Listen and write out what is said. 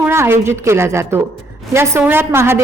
सोहळा आयोजित केला जातो. या सोहळ्यात महादेव.